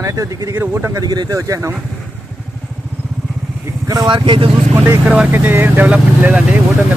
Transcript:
అయితే దగ్గర దగ్గర ఊటంక దగ్గర అయితే వచ్చేసినాం. ఇక్కడ వరకు అయితే చూసుకుంటే ఇక్కడ వరకు అయితే ఏం డెవలప్మెంట్ లేదండి. ఊటంక.